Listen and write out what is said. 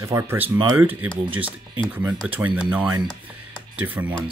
If I press mode, it will just increment between the 9 different ones.